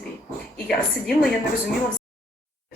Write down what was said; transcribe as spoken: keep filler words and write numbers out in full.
І я сиділа, я не розуміла.